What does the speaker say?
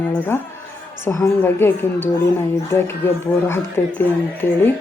ಒಳಗೆ. ಸೊ ಹಾಗಾಗಿ ಆಕಿನ ಜೋಡಿ ನಾ ಇದ್ದೆ, ಆಕಿಗೆ ಬೋರ್ ಆಗ್ತೈತಿ ಅಂತೇಳಿ.